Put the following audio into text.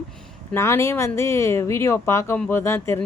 நானே வந்து வீடியோ பார்க்கும்போது தான் தெரிஞ்சு.